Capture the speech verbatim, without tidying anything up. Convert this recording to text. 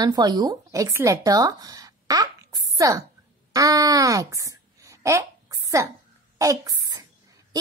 For you, X letter, X, X, X, X.